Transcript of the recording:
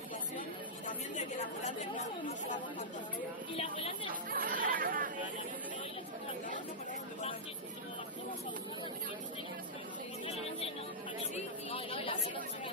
Y también de que las volantes no llegaron tanto. Y las volantes.